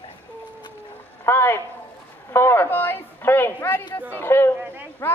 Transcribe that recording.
5, 4, 3, Ready, Dusty? 2.